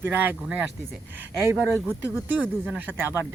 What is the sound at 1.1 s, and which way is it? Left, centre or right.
Speech, right.